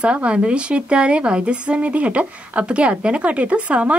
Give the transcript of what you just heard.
වයඹ විශ්වවිද්‍යාලයේ වෛද්‍ය සිසුන් විදිහට අපගේ අධ්‍යයන කටයුතු සාමාන්‍ය.